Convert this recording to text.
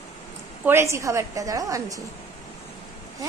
করেছি খাবারটা, দাঁড়াও আনছি। হ্যাঁ।